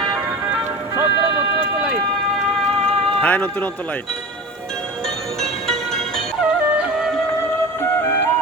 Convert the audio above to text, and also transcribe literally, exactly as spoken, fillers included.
সবগুলো নতুনত্ব লাইট। হ্যাঁ, নতুনত্ব লাইট।